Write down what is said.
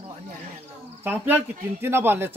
Changpel kitin tin aban le.